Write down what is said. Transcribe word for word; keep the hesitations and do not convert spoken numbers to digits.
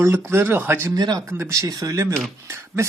Ağırlıkları, hacimleri hakkında bir şey söylemiyorum. Mesela